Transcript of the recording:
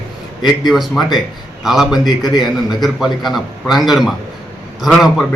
એક દિવસ માટે તાળાબંધી કરી અને નગરપાલિકાના પ્રાંગણમાં ધરણા પર.